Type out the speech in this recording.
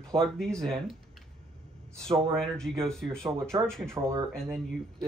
Plug these in, solar energy goes to your solar charge controller, and then